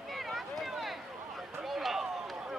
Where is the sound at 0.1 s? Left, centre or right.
Centre.